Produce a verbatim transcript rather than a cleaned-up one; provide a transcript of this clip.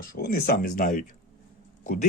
Вони самі знають, куди.